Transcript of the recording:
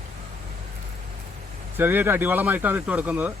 ചെറിയൊരു അടിവളമായിട്ടാണ് ഇട്ട് കൊടുക്കുന്നത്.